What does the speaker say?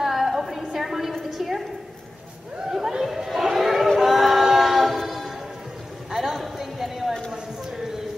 Opening ceremony with a cheer? Anybody? I don't think anyone wants to really.